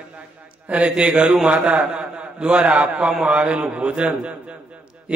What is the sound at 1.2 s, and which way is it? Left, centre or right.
Speech, centre.